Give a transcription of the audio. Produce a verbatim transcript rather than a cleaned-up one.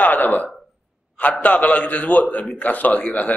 Tak apa. Hatta kalau kita sebut, tapi kasar sikit lah.